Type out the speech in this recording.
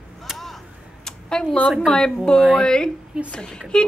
I love my boy. He's such a good boy.